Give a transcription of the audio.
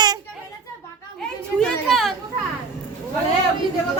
শুয়ে থাক।